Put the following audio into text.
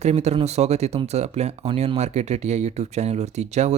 मित्रांनो, स्वागत आहे तुमचं आपल्या onion market rate या यूट्यूब चॅनलवरती, ज्यावर.